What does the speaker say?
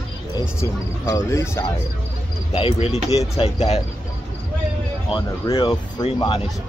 There's too many police out here. They really did take that on the real Fremont.